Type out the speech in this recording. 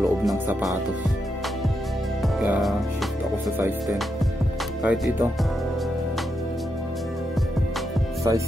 Loob ng sapatos. Kaya shift ako sa size 10. Kahit ito, size